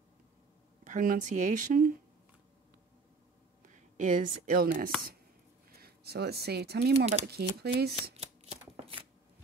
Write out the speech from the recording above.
Pronunciation is illness. So let's see. Tell me more about the key, please.